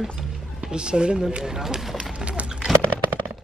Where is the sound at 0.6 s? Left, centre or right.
Right.